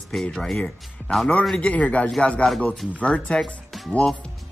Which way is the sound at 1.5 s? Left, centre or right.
Left.